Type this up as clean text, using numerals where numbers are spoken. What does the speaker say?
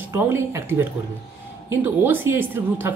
Strongly activate করবে। কিন্তু OCH3 group থাকা।